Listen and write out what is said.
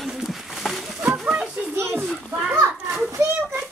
Какой здесь? О, бутылка.